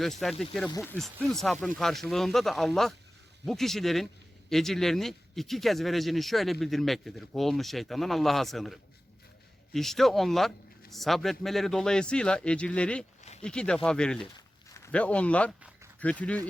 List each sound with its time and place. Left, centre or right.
0.0 s speech: centre